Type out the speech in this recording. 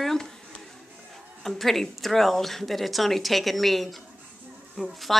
Room. I'm pretty thrilled that it's only taken me 5.